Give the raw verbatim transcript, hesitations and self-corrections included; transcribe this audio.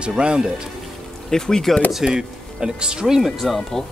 Around it. If we go to an extreme example,